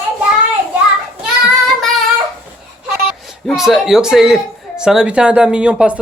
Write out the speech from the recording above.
Yoksa Elif, sana bir tane daha minyon pasta.